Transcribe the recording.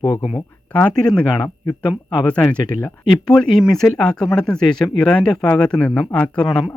പോകുമോ? കാത്തിരുന്ന് കാണാം. യുദ്ധം അവസാനിച്ചിട്ടില്ല. ഇപ്പോൾ ഈ മിസൈൽ ആക്രമണത്തിന് ശേഷം ഇറാന്റെ ഭാഗത്ത് നിന്നും ആക്രമണം